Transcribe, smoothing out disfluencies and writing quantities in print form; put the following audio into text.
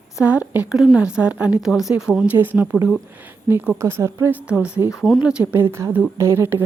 Sir ఎక్కడున్నారు sir అని తులసి phone చేసినప్పుడు, నీకు ఒక సర్ప్రైజ్ తులసి, ఫోన్లో చెప్పేది కాదు, డైరెక్ట్గా.